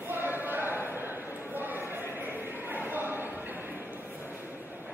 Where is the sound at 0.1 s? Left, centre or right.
Right.